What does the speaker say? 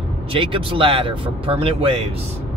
Jacob's Ladder for Permanent Waves.